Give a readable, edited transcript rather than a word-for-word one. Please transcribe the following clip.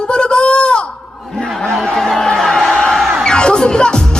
부르고 좋습니다.